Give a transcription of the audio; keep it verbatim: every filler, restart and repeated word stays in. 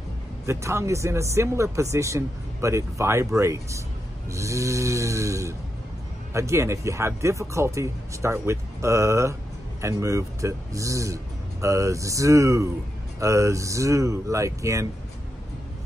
The tongue is in a similar position, but it vibrates. Zzz. Again, if you have difficulty, start with uh and move to z. A zoo, a zoo, like in.